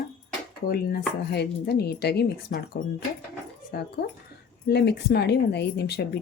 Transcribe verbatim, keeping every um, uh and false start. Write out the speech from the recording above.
ಕೋಲಿನ ಸಹಾಯದಿಂದ ನೀಟಾಗಿ ಮಿಕ್ಸ್ ಮಾಡಿಕೊಂಡ್ರೆ ಸಾಕು. ಎಲ್ಲ ಮಿಕ್ಸ್ ಮಾಡಿ ಒಂದು ಐದು ನಿಮಿಷ ಬಿಟ್ಟು.